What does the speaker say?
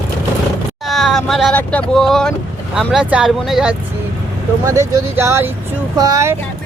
আমার আর একটা বোন, আমরা চার বোনে যাচ্ছি। তোমাদের যদি যাওয়ার ইচ্ছুক হয়।